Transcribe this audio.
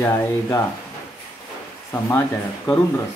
जाएगा, समा जाएगा, करुण रस.